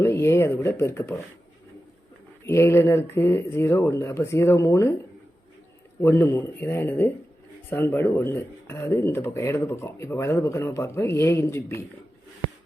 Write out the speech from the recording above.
ஏ அது கூட பெருக்க போகிறோம். ஏயில் என்ன இருக்குது? 0 1. அப்போ 0 3 1 3. இதான் எனது சமன்பாடு 1. அதாவது இந்த பக்கம் இடது பக்கம். இப்போ வலது பக்கம் நம்ம பார்ப்போம். A into B.